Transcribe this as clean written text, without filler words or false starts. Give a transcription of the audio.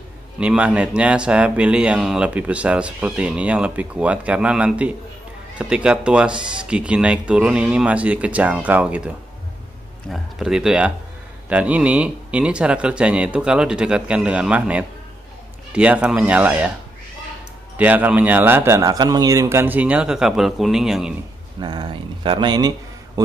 Ini magnetnya saya pilih yang lebih besar seperti ini, yang lebih kuat, karena nanti ketika tuas gigi naik turun ini masih kejangkau gitu. Nah, seperti itu ya. Dan ini cara kerjanya itu kalau didekatkan dengan magnet, dia akan menyala ya. Dia akan menyala dan akan mengirimkan sinyal ke kabel kuning yang ini. Nah, ini karena ini.